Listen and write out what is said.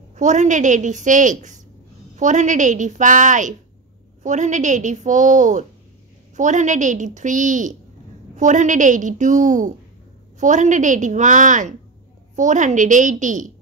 486, 485, 484, 483, 482, 481, 480.